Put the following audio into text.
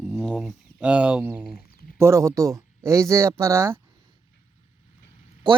বড় হতো। এই যে আপনারা।